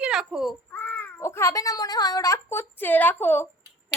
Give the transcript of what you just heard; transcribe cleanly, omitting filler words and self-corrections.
রাখো, ও খাবে না মনে হয়, ও রাগ করছে, রাখো।